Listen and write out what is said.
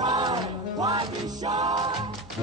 Why be shy?